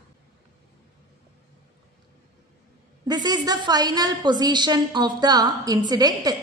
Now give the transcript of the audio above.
This is the final position of the incident